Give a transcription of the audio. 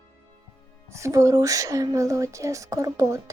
Зворушує мелодія скорботи.